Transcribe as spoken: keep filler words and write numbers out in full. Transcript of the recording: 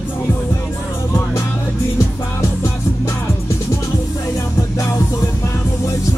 On the way to the model, getting followed by two models. One hoe say I'm a dog, so if mama was.